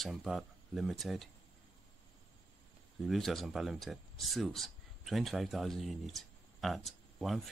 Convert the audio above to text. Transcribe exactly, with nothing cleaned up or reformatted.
Asempa Limited. So we to Asempa Limited. Sales twenty-five thousand units at one.